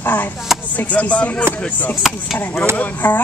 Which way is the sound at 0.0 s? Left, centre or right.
Left.